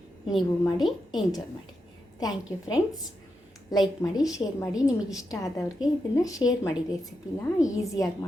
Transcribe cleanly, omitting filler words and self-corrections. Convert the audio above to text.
ನೀವು ಮಾಡಿ ಎಂಜಾಯ್ ಮಾಡಿ. Thank you friends. Like ಮಾಡಿ, ಶೇರ್ ಮಾಡಿ. ನಿಮಗಿಷ್ಟ ಆದವ್ರಿಗೆ ಇದನ್ನು ಶೇರ್ ಮಾಡಿ. ರೆಸಿಪಿನ ಈಸಿಯಾಗಿ.